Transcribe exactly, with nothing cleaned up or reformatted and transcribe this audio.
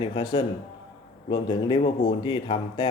นิวคาสเซิล รวมถึงลิเวอร์พูลที่ทำแต้ม